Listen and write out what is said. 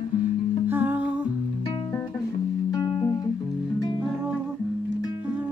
Maro.